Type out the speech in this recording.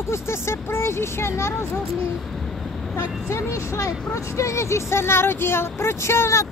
Pokud jste se pro Ježíše nerozhodli, tak přemýšlej, proč ten Ježíš se narodil, proč šel na